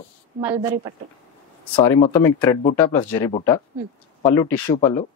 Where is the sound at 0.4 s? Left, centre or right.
Centre.